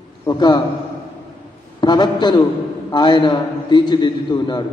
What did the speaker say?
ఒక ప్రవక్తను ఆయన తీర్చిదిద్దుతూ ఉన్నాడు.